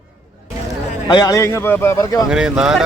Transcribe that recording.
അങ്ങനെ.